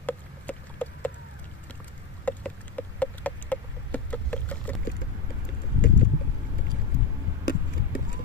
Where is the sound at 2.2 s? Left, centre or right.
Centre.